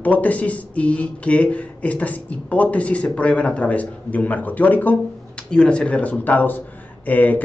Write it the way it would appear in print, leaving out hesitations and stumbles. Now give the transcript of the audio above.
Hipótesis y que estas hipótesis se prueben a través de un marco teórico y una serie de resultados que